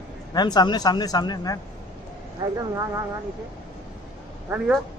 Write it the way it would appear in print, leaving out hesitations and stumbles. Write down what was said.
Ma'am सामने सामने सामने मैम। एकदम यहाँ यहाँ यहाँ नीचे मैम ये।